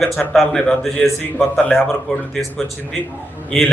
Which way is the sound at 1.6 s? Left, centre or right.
Centre.